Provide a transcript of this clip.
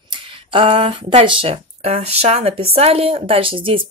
Дальше. Ша написали. Дальше здесь.